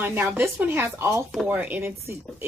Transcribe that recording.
Now this one has all four, and it's